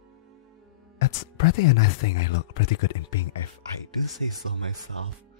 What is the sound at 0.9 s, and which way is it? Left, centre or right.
Speech, left.